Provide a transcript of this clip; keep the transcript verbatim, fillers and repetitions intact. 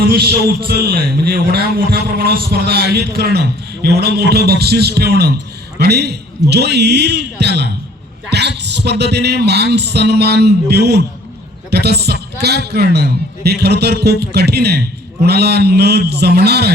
धनुष्य उचललंय, म्हणजे एवढ्या मोठ्या प्रमाणावर स्पर्धा आयोजित करणं, एवढं मोठं बक्षीस ठेवणं आणि जो येईल त्याला त्याच पद्धतीने मान सन्मान देऊन त्याचा सत्कार करणं हे खरं तर खूप कठीण आहे, कुणाला न जमणार आहे.